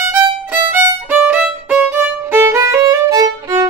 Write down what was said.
(no speech)